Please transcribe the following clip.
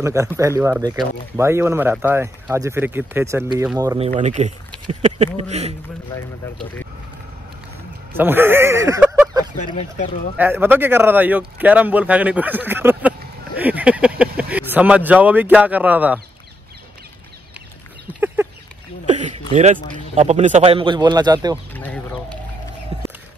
पहली बार देखे भाई, ये उनमें रहता है। आज फिर कितने चल रही है मोरनी बन के। समझ एक्सपेरिमेंट कर रहा हो। बताओ क्या कर रहा था ये, कैरम बॉल फेंकने की कोशिश कर रहा था। समझ जाओ अभी क्या कर रहा था। नीरज, आप अपनी सफाई में कुछ बोलना चाहते हो? नहीं ब्रो।